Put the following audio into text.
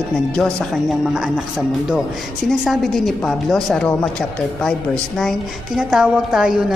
Ng Diyos sa kanyang mga anak sa mundo. Sinasabi din ni Pablo sa Roma chapter 5 verse 9, tinatawag tayo ng